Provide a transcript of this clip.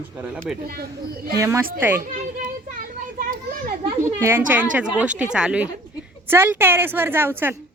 करायला भेटेल. हे मस्त आहे. यांच्याच गोष्टी चालू आहे. चल, टेरेसवर जाऊ, चल.